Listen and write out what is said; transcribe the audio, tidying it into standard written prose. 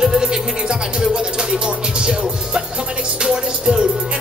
Opinions on my heavy weather 24-inch show. But come and explore this dude.